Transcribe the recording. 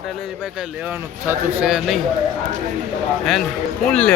ભાઈ, કઈ લેવાનું થતું છે નહીં, હે ને? હું.